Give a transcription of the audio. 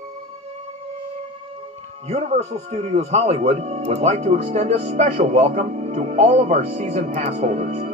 Universal Studios Hollywood would like to extend a special welcome to all of our season pass holders.